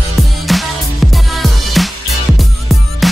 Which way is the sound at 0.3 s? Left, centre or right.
Centre.